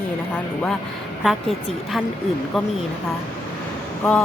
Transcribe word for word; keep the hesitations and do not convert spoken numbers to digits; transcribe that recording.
นะคะ หรือว่าพระเกจิท่านอื่นก็มีนะคะ ก็